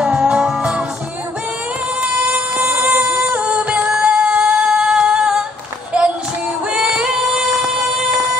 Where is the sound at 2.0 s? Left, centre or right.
Right.